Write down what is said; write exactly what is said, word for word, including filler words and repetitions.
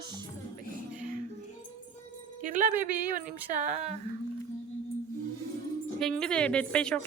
ಇರ್ಲ ಬೇಬಿ, ಒಂದು ನಿಮಿಷ. ಹೆಂಗಿದೆ dead pi chocolate?